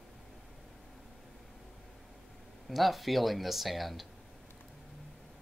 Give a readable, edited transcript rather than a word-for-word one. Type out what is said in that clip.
I'm not feeling this hand.